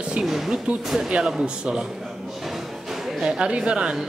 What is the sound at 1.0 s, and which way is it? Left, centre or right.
Speech, centre.